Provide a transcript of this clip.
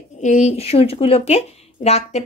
এই সূচগুলোকে রাখতে।